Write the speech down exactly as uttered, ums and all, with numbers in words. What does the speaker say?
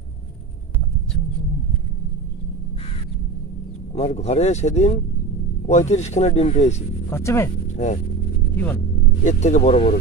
আমার ঘরে সেদিন পঁয়ত্রিশখানা ডিম পেয়েছি। কচ্ছপের? হ্যাঁ। কি বল, এর থেকে বড় বড়।